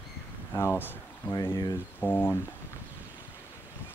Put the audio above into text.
House where he was born.